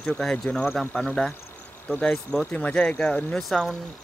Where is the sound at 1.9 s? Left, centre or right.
Left.